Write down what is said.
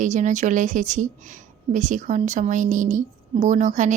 এই জন্য চলে এসেছি, বেশিক্ষণ সময় নিইনি। বোন ওখানে।